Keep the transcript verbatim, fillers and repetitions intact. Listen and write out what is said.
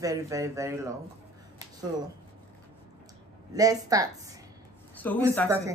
Very, very, very long. So let's start. So we starting. Starting?